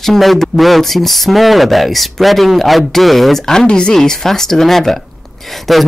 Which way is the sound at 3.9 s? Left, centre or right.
Centre.